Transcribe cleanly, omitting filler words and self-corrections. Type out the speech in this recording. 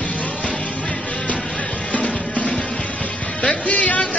เต็มที่ยัง